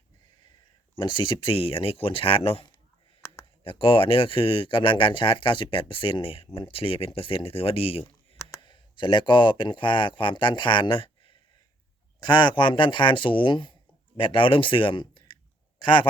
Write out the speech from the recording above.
มัน 44 อันนี้ควรชาร์จเนาะ แล้วก็อันนี้ก็คือกำลังการชาร์จ 98%เนี่ยมันเฉลี่ยเป็นเปอร์เซ็นต์ถือว่าดีอยู่ เสร็จแล้วก็เป็นค่าความต้านทานนะ ค่าความต้านทานสูง แบตเราเริ่มเสื่อม ค่า